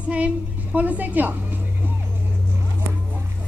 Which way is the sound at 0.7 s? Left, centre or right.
Right.